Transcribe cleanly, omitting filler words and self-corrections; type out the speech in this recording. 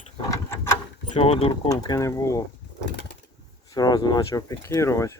Цього дурковки не було. Сразу почав пікірувати.